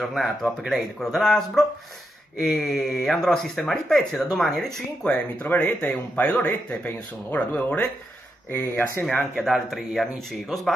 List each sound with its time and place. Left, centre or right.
0.1 s speech: centre
5.0 s speech: left
6.1 s a man's voice: left
8.5 s speech: left
9.4 s speech: centre